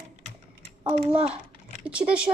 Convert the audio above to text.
Allah. İçi de şöyle.